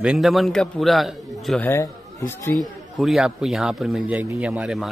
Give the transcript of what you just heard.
वृंदावन का पूरा जो है हिस्ट्री पूरी आपको यहाँ पर मिल जाएगी। ये हमारे।